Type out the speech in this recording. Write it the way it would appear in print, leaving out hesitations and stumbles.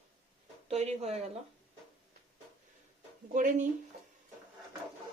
তৈরি হয়ে গেল। গড়ে নিই।